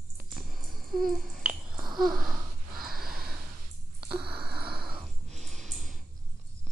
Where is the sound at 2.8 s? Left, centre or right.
Centre.